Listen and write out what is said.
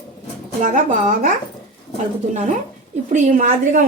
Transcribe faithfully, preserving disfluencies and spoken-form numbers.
ఇలాగా బాగా కలుపుతున్నాను. ఇప్పుడు ఈ మాదిరిగా.